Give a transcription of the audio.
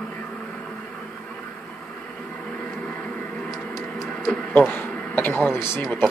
Oh, I can hardly see with the